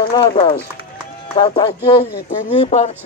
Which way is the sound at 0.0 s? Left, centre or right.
Left.